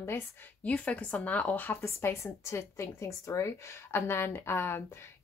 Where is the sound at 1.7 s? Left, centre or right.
Left.